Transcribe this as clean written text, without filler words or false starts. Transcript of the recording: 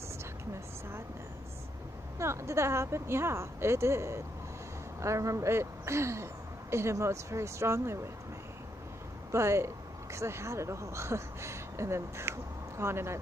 Stuck in this sadness. Now, did that happen? Yeah, it did. I remember it, it emotes very strongly with me, but because I had it all, and then gone, and I